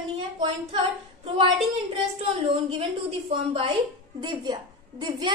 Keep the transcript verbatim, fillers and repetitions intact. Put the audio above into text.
है। Point third, providing interest on loan given to the firm by Divya. Divya.